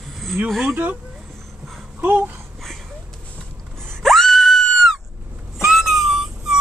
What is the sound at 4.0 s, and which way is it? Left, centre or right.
Screaming, centre.